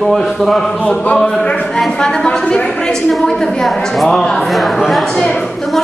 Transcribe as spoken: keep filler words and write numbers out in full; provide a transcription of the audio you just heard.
То е страшно, то е... Не, това не може да ми попречи на моята вяра, честно казано. Така че то може.